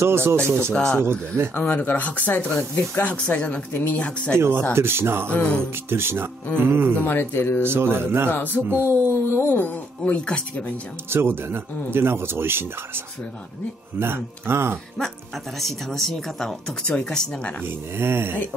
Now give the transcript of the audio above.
そうそうそうそう、そういうことだよね。上がるから、白菜とかでっかい白菜じゃなくてミニ白菜がさ。今割ってるしな、切ってるしな。好まれてるのもあるから、そこをもう生かしていけばいいんじゃん。そういうことだよな。で、なおかつ美味しいんだからさ。それはあるね。な、まあ、新しい楽しみ方を、特徴を生かしながら。いいね。はい。